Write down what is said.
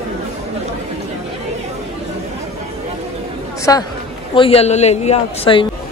Sir वो yellow ले लिया आप सही।